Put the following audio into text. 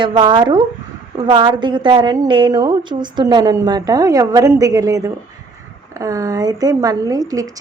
వారు దిగుతారని నేను చూస్తున్నాను అనమాట. ఎవ్వరూ దిగలేదు. అయితే మళ్ళీ క్లిక్.